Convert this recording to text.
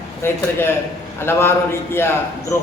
ರೈತರಿಗೆ ಹಲವಾರು ರೀತಿಯ ದ್ರೋಹ.